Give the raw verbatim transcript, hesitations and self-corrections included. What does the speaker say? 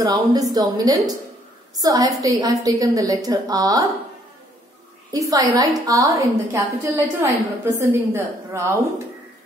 Round is dominant. So I have, ta- I have taken the letter R. If I write R in the capital letter, I am representing the round.